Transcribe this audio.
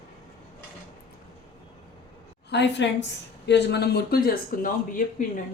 Hi friends, ఈరోజు మనం మురుకులు చేసుకుందాం. బియ్యపు పిండి.